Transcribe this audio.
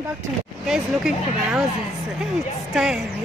Back to guys looking for the houses. It's tiring.